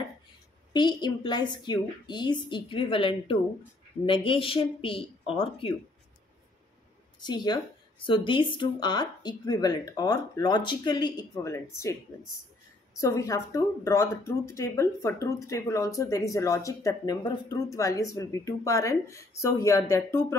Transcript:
P implies Q is equivalent to negation P or Q. See here. So these two are equivalent or logically equivalent statements. So we have to draw the truth table. For truth table also there is a logic that number of truth values will be 2 power n. So here there are two